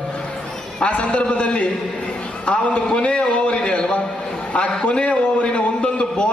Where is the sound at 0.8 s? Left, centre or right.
Left.